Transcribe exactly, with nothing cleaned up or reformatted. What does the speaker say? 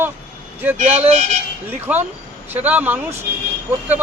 যে দেয়ালের লিখন সেটা মানুষ করতে।